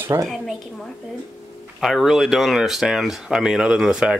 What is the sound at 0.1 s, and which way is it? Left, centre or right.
Speech, right.